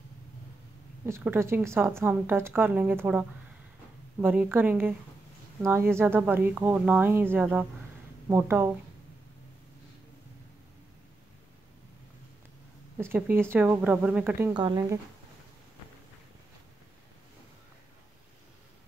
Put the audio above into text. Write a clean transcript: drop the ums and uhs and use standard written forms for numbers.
इसको टचिंग के साथ हम टच कर लेंगे, थोड़ा बारीक करेंगे, ना ये ज़्यादा बारीक हो ना ही ज़्यादा मोटा हो। इसके पीस जो है वो बराबर में कटिंग कर लेंगे।